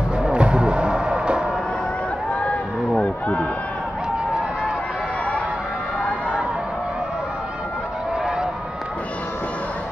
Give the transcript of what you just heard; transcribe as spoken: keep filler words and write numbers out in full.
これは送るわな。これは送るわ。